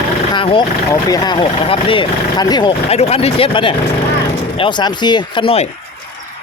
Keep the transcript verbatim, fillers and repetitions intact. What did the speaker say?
ห้าหกอ๋อปีห้าหกนะครับนี่คันที่หกไอ้ดูคันที่เจ็ดมาเนี่ย L สาม สี่คันน้อย